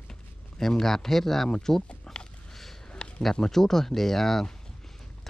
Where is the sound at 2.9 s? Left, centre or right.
Left.